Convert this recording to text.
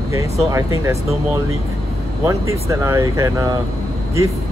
Okay, so I think there's no more leak. One tips that I can give.